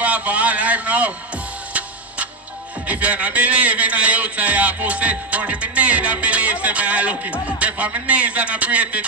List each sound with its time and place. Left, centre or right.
0.0 s a sound: right
1.7 s tick-tock: right
2.9 s music: right